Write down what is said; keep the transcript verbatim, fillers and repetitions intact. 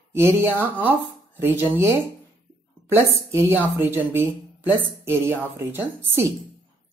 Area of region A plus area of region B plus area of region C.